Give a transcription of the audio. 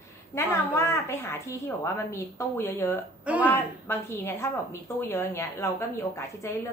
แนะนำว่าไปหาที่ที่แบบว่ามันมีตู้เยอะๆ เพราะว่าบางทีเนี่ยถ้าแบบมีตู้เยอะอย่างเงี้ยเราก็มีโอกาสที่จะได้เลือก